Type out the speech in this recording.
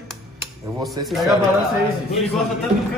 Eu vou ser sincero. Pega a balança aí, ele gosta tanto do